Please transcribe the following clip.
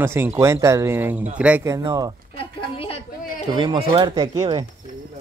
Unos 50, cree que no. La camisa tuya. Tuvimos suerte aquí, ve.